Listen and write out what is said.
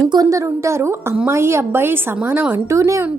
ఇంకొందరు ఉంటారు అమ్మాయి అబ్బాయి సమానం అంటూనే ఉంటారు.